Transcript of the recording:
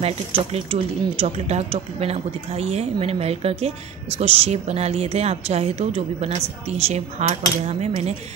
Melted chocolate, dark chocolate मैंने आपको दिखाई है, मैंने मेल्ट करके इसको शेप बना लिए थे। आप चाहे तो जो भी बना सकती हैं शेप, हार्ट वगैरह में मैंने।